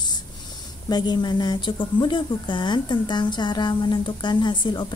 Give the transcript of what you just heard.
Bagaimana, cukup mudah bukan tentang cara menentukan hasil operasi?